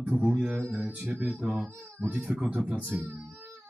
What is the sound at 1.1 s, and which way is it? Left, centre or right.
Speech, right.